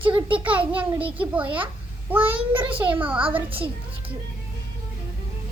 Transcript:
കുട്ടി കഴിഞ്ഞ അങ്ങോട്ടേക്ക് പോയാൽ ഭയങ്കര ക്ഷേമാവും, അവർ ചിരിക്കും.